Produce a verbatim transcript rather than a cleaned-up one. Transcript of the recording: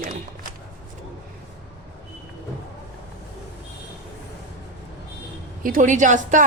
ही थोडी जास्त.